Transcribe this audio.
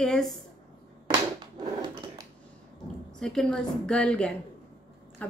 Second was Girl Gang.